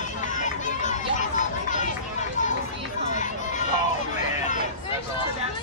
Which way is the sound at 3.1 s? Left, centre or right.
Centre.